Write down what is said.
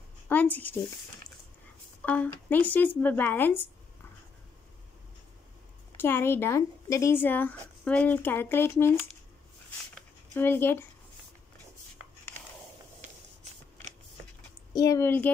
168. Next is the balance carried down, that is we'll calculate means we will get here, we will get.